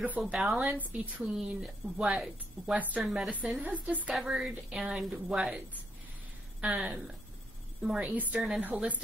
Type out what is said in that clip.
Beautiful balance between what Western medicine has discovered and what more Eastern and holistic.